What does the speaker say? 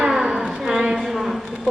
ใช่ค่ะ